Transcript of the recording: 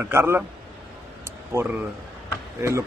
Carla por lo